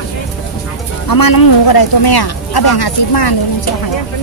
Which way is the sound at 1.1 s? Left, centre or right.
Left.